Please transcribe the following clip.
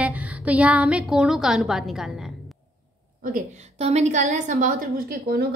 तो यहाँ हमें कोणों का अनुपात निकालना है। ओके, तो हमें निकालना है समबाहु त्रिभुज के कोणों का।